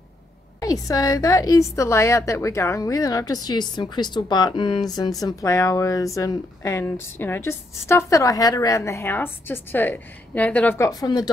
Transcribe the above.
Okay, so that is the layout that we're going with, and I've just used some crystal buttons and some flowers and you know, just stuff that I had around the house, just to, you know, that I've got from the